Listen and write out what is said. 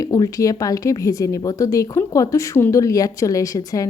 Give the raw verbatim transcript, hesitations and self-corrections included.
উল্টিয়ে পাল্টে ভেজে নেব। তো দেখুন কত সুন্দর লেয়ার চলে এসেছে।